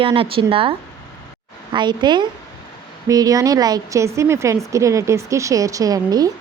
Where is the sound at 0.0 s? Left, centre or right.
Right.